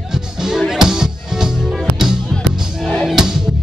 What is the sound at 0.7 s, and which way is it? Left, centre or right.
Music, centre.